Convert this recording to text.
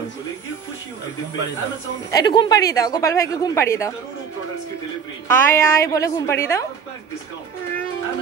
একটু ঘুম পাড়িয়ে দাও গোপাল ভাইকে, ঘুম পাড়িয়ে দাও। আয় আয় বলে ঘুম পাড়িয়ে দাও।